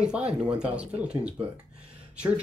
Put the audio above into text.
25 in the 1000 Fiddle Tunes book. Sir.